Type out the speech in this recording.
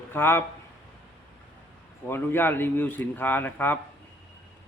ครับ ขออนุญาตรีวิวสินค้านะครับ